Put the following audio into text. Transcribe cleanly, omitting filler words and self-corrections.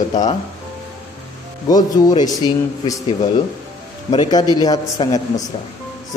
Toyota Gazoo Racing Festival, mereka dilihat sangat mesra.